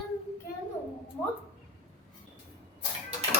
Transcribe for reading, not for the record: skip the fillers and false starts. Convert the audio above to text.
কেন?